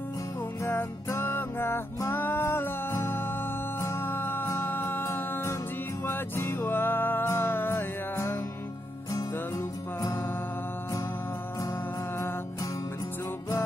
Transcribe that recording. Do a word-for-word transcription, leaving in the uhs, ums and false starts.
Renungan tengah malam, jiwa-jiwa yang terlupa mencoba.